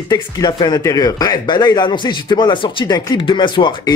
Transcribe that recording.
Textes qu'il a fait à l'intérieur. Bref, bah là il a annoncé justement la sortie d'un clip demain soir. Et